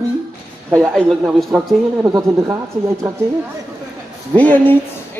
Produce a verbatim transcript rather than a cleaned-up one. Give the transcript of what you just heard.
Ga je eindelijk nou eens trakteren? Heb ik dat in de gaten? Jij trakteert? Weer niet.